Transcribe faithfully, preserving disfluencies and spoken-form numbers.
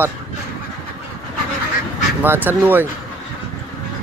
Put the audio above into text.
Và chăn nuôi.